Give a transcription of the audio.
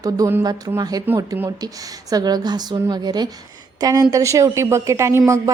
दोन बाथरूम आहेत मोठी मोठी, सगळं घासून वगैरे. त्यानंतर शेवटी बकेट आणि मग.